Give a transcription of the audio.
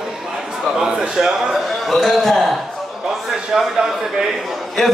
Como você chama? Vou cantar. Como você chama e de onde você veio? Eu